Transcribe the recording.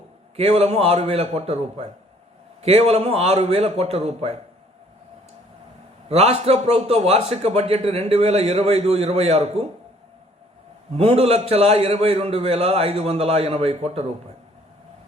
కేవలము 6,000 కోట్ల రూపాయలు. కేవలము 6,000 కోట్ల రూపాయలు. రాష్ట్ర ప్రభుత్వ వార్షిక బడ్జెట్ 2025-26కు 3,22,580 కోట్ల రూపాయలు.